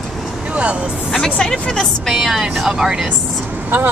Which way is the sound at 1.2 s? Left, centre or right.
Centre.